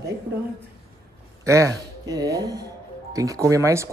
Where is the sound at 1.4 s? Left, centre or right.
Centre.